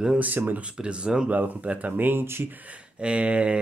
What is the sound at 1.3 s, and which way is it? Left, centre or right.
Speech, right.